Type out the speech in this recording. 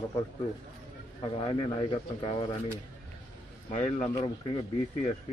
బలపరుస్తూ మాకు ఆయనే నాయకత్వం కావాలని మహిళలందరూ, ముఖ్యంగా బీసీ, ఎస్సీ.